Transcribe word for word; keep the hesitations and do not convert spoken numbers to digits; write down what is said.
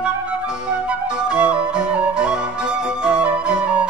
(no speech)